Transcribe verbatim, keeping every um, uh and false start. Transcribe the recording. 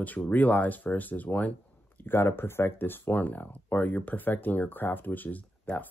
What you'll realize first is, one, you gotta perfect this form now, or you're perfecting your craft, which is that.